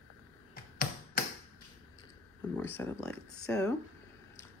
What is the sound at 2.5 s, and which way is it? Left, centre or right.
Speech, centre.